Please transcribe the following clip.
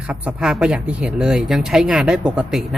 ครับสภาพก็อย่างที่เห็นเลย ยังใช้งานได้ปกตินะ